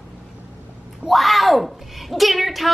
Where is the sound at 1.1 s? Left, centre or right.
Centre.